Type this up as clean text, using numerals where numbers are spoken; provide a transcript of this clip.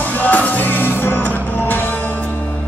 Святий.